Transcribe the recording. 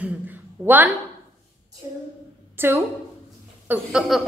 One, two, two. Oh.